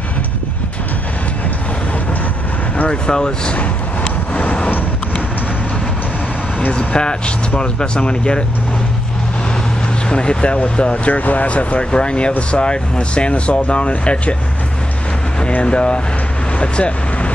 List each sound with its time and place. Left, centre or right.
2.9 s speech: left
3.5 s vehicle: left
6.8 s speech: left
10.0 s speech: left
11.1 s speech: left
11.9 s speech: left
15.6 s speech: left